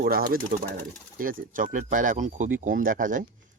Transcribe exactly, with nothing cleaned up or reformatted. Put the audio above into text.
ওরা হবে দুটো পায়রারই, ঠিক আছে। চকলেট পায়রা এখন খুবই কম দেখা যায়।